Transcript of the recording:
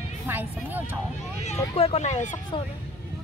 Mày sống như con chó. Có quê con này ở Sóc Sơn.